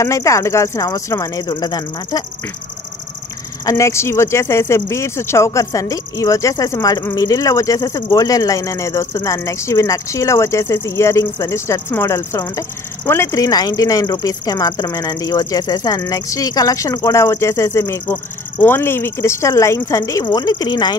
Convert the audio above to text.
అయితే అడగాల్సిన అవసరం అనేది ఉండదన్నమాట. అండ్ నెక్స్ట్ ఇవి వచ్చేసేసి బీడ్స్ చౌకర్స్ అండి. ఇవి వచ్చేసేసి మిడిల్లో వచ్చేసేసి గోల్డెన్ లైన్ అనేది వస్తుంది. అండ్ నెక్స్ట్ ఇవి నక్షీలో వచ్చేసేసి ఇయర్ రింగ్స్ అండి, స్టడ్స్ మోడల్స్లో ఉంటాయి. ఓన్లీ 399 రూపీస్కే మాత్రమేనండి ఇవి వచ్చేసేసి. అండ్ నెక్స్ట్ ఈ కలెక్షన్ కూడా వచ్చేసేసి మీకు ఓన్లీ ఇవి క్రిస్టల్ లైన్స్ అండి, ఓన్లీ 399.